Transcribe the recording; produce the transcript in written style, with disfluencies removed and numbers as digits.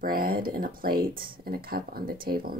Bread and a plate and a cup on the table.